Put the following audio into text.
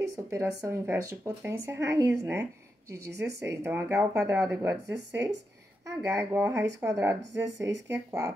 Operação inversa de potência, raiz, né? De 16. Então, h ao quadrado é igual a 16, h é igual a raiz quadrada de 16, que é 4.